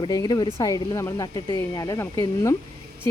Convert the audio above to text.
എവിടെയെങ്കിലും ഒരു സൈഡിൽ നമ്മൾ നട്ടിട്ട് കഴിഞ്ഞാൽ നമുക്ക് എന്നും.